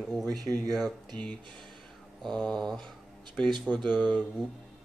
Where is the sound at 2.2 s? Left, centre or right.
Centre.